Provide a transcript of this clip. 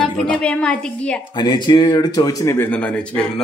പിന്നെ വേഗം മാറ്റിക്കുക. അനേച്ചിയോട് ചോദിച്ചിനെ വരുന്നുണ്ടോ, അനേച്ചി വരുന്നുണ്ടോ?